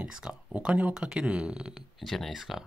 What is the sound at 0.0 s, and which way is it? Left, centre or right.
Speech, centre.